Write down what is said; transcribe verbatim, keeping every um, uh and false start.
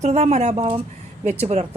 ശത്രുതാ മനോഭാവം വെച്ചു പുലർത്തും.